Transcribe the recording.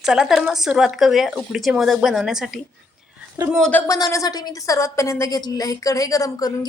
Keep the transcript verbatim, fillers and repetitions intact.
चला तर मग सुरुवात करूया उकडीचे मोदक बनवण्यासाठी. तर मोदक बनवण्यासाठी मी ते सर्वात पहिल्यांदा घेतलेले आहे कढई गरम करून.